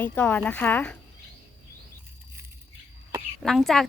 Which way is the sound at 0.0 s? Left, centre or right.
Left.